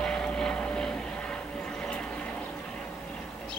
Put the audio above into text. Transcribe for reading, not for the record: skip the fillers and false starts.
(no speech)